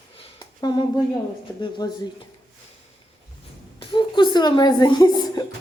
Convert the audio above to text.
Мама боялась тебе возити. Вкусила мене за ніс.